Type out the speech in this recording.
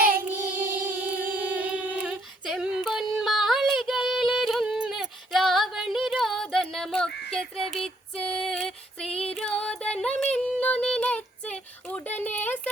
ചെമ്പൊൻ മാളികയിലിരുന്ന് രാവണിരോദനമൊക്കെ ശ്രവിച്ച് ശ്രീരോദനമിന്നു നിനച്ച് ഉടനെ.